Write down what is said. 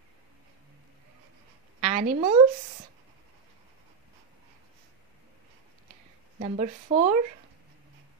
Animals. Number 4.